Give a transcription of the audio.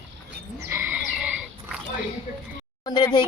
মন্দিরে।